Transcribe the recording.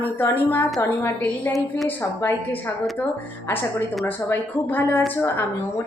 আমি তনিমা, তনিমা ডেলি লাইফে সবাইকে স্বাগত। আশা করি তোমরা সবাই খুব ভালো আছো। আমিও।